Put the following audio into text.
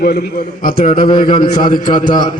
അത്ര ഇടവേകാൻ സാധിക്കാത്ത.